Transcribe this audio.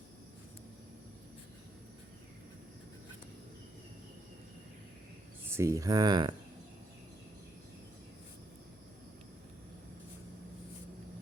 45